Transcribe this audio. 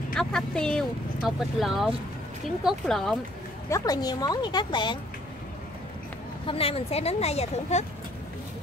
Ốc hấp tiêu, hột vịt lộn, trứng cút lộn, rất là nhiều món nha các bạn. Hôm nay mình sẽ đến đây và thưởng thức.